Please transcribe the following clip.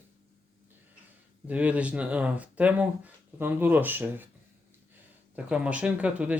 Дивились в тему, то там дорожче. Така машинка туди.